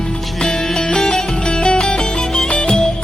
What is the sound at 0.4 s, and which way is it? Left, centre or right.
Music, left.